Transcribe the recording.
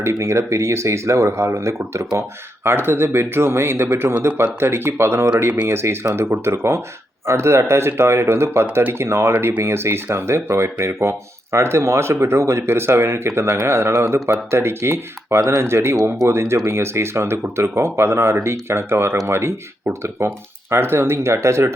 அடி அப்படிங்கிற பெரிய சைஸில் ஒரு ஹால் வந்து கொடுத்துருக்கோம். அடுத்தது பெட்ரூமு. இந்த பெட்ரூம் வந்து 10 அடிக்கு 11 அடி அப்படிங்கிற சைஸில் வந்து கொடுத்துருக்கோம். அடுத்தது அட்டாச்சு டாய்லெட் வந்து 10 அடிக்கு 4 அடி அப்படிங்கிற சைஸில் வந்து ப்ரொவைட் பண்ணியிருக்கோம். அடுத்து மாஸ்டர் பெட்ரூம் கொஞ்சம் பெருசாக வேணும்னு கேட்டிருந்தாங்க. அதனால் வந்து 10 அடிக்கு 15 அடி 9 இன்ச்சு அப்படிங்கிற சைஸில் வந்து கொடுத்துருக்கோம். 16 அடி கணக்கில் வர்ற மாதிரி கொடுத்துருக்கோம். அடுத்து வந்து இங்கே அட்டாச்சு.